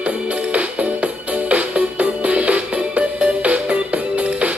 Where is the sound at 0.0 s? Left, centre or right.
Right.